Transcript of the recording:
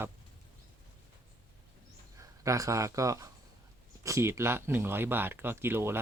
ราคาก็ ขีดละ 100 บาทก็กิโลละ